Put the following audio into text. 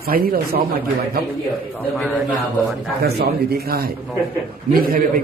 ไฟต์นี้เราซ้อมมากี่วันครับ ซ้อมมา 20 กว่าวันได้ ก็ซ้อมอยู่ที่ค่าย มีใครไปเป็น